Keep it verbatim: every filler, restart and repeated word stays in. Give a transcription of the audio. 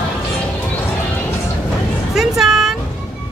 Simpson.